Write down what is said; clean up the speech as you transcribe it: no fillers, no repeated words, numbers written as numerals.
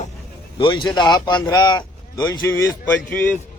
210, 15, 220, 25.